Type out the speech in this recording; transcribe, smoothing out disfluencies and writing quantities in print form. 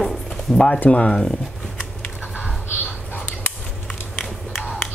Batman.